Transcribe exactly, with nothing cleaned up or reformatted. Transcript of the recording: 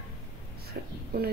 Una.